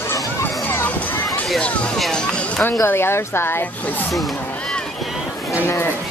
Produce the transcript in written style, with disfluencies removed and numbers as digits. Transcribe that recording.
Yeah, you can. I'm gonna go to the other side. I can actually see now. In a minute.